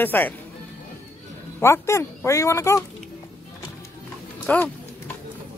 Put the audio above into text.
Side. Walk in. Where you want to go? Go.